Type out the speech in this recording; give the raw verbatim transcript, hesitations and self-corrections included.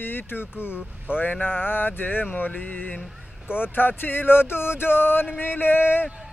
টুকু হয় না যে মলিন। কথা ছিল দুজন মিলে।